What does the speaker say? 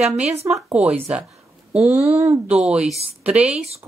A mesma coisa, 1, 2, 3,